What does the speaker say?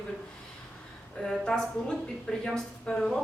Та споруд підприємств переробки.